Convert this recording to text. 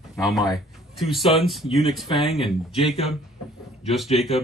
Now my two sons, Unix Fang and Jacob, just Jacob.